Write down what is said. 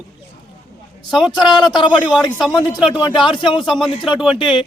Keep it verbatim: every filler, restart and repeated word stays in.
సంవత్సరాల తరబడి వాడికి సంబంధించినటువంటి ఆర్సీఎం సంబంధించినటువంటి.